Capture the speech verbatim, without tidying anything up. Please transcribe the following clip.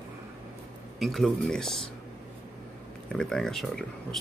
Including this. Everything I showed you was.